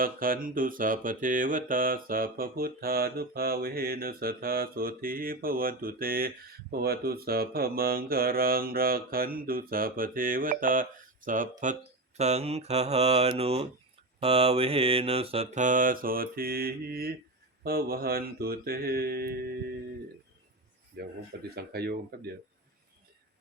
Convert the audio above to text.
Rakkhantu sabbadevatā, sabbabuddhānubhāvena sadā sotthī bhavantu te. Bhavatu sabbamaṅgalaṃ, rakkhantu sabbadevatā, sabbasaṅghānubhāvena sadā sotthī bhavantu te. เดี๋ยวผมปฏิสังขโยมแป๊บเดียว